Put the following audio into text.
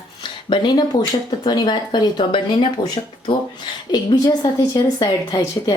બંનેના પોષક તત્વની વાત કરીએ તો આ બંનેના પોષક તત્વો એકબીજા સાથે જ્યારે સેટ થાય છે ત્યારે.